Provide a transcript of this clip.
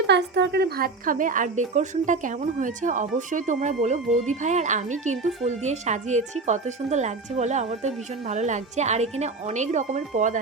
পাঁচ তরকারি ভাত খাবে। আর ডেকোরেশনটা কেমন হয়েছে অবশ্যই তোমরা বলো। বৌদি ভাই আর আমি কিন্তু ফুল দিয়ে সাজিয়েছি, কত সুন্দর লাগছে বলো, আমার তো ভীষণ ভালো লাগছে। আর এখানে অনেক রকমের পদ।